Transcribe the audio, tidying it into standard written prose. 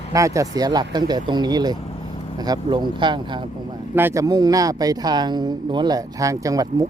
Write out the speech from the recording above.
น่าจะเสียหลักตั้งแต่ตรงนี้เลย นะครับ ลงข้างทางลงมา น่าจะมุ่งหน้าไปทางโน้นแหละ ทางจังหวัดมุก